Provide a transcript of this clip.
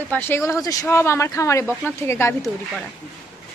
পাশে এগুলো হচ্ছে সব আমার খামারে বকনার থেকে গাভী তৈরি করা।